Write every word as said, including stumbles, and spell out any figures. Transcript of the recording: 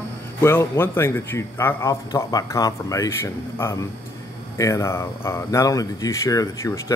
Well, one thing that you, I often talk about confirmation, um, and uh, uh, not only did you share that you were